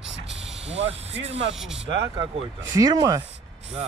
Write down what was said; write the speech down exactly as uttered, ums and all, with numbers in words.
У вас фирма тут, да, какой-то? Фирма? Да.